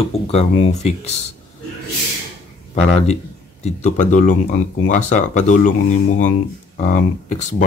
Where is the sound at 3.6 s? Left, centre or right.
Left.